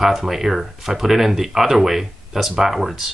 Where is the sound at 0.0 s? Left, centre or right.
Centre.